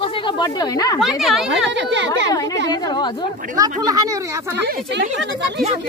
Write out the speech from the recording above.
कसैको बर्थडे होइन? बर्थडे होइन, डेजर हो हजुर। ल ठुलो खानेहरू यहाँ छ।